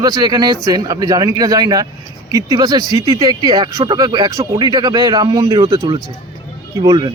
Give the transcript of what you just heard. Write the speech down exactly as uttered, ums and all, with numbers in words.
কৃত্তিবাসের এখানে এসেছেন, আপনি জানেন কিনা জানি না, কৃত্তিবাসের স্মৃতিতে একটি একশো টাকা একশো কোটি টাকা ব্যয়ে রাম মন্দির হতে চলেছে, কি বলবেন?